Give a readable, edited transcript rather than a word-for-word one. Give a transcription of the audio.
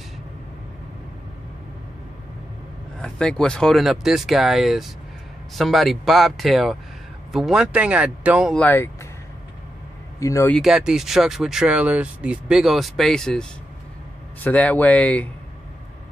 I think what's holding up this guy is somebody bobtail. The one thing I don't like, you know, you got these trucks with trailers, these big old spaces, so that way